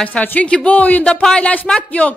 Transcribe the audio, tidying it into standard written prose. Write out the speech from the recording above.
Çünkü bu oyunda paylaşmak yok.